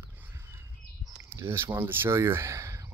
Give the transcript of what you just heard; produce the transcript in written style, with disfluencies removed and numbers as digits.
Just wanted to show you.